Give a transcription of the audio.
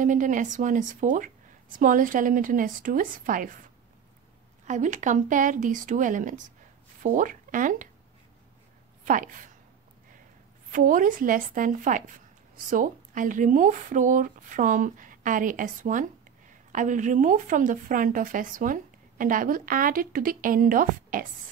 Element in S1 is 4, smallest element in S2 is 5. I will compare these two elements, 4 and 5. 4 is less than 5. So I'll remove 4 from array S1. I will remove from the front of S1 and I will add it to the end of S.